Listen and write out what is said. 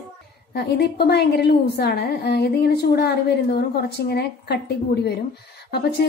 ഇതിപ്പോ ഭയങ്കര ലൂസാണ്. ഇതിങ്ങനെ ചൂടാറി വരുന്തോറും കുറച്ചിങ്ങനെ കട്ടി കൂടി വരും. അപ്പൊ.